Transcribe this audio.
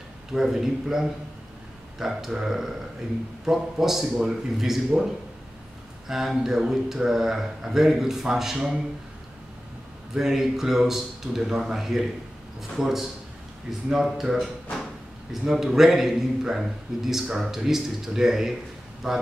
To have an implant that possible invisible and with a very good function, very close to the normal hearing. Of course, it's not ready an implant with these characteristics today, but